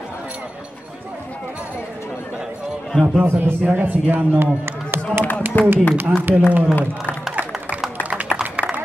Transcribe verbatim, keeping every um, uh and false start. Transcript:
Un applauso a questi ragazzi che hanno, sono battuti anche loro.